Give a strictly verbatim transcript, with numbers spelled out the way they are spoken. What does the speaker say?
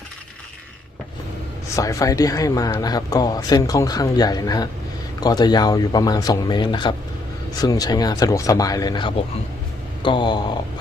สายไฟที่ให้มานะครับ ก็เส้นค่อนข้างใหญ่นะฮะ ก็จะยาวอยู่ประมาณ สอง เมตรนะครับ ซึ่งใช้งานสะดวกสบายเลยนะครับผม ก็